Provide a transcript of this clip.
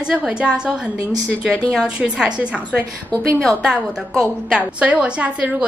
但是回家的时候很临时决定要去菜市场，所以我并没有带我的购物袋，所以我下次如果